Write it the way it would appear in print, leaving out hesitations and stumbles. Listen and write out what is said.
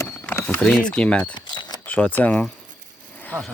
Український мед. Що це, ну?